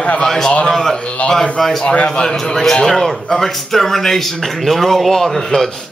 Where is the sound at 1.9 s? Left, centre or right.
Left.